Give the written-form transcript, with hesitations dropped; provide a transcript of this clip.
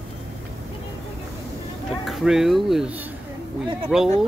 The crew is, we roll.